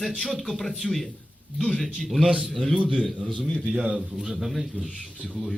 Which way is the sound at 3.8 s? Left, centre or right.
Right.